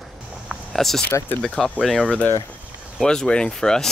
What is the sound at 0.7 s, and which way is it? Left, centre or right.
Speech, centre.